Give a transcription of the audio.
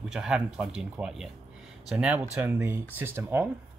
Which I haven't plugged in quite yet. So now we'll turn the system on.